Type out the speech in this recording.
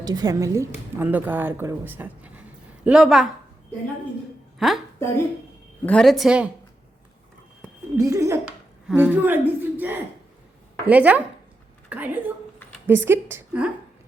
Family অন্ধকার করে বসে আছে। লো বা। হ্যাঁ, ঘরে ছে। ले जाओ बिस्किट।